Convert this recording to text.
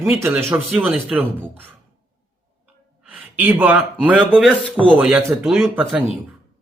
Відмітили, що всі вони з трьох букв. Ибо ми обов'язково, я цитую пацанів.